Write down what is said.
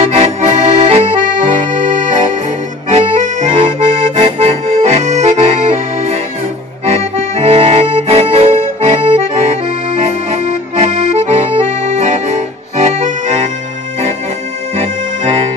(no speech)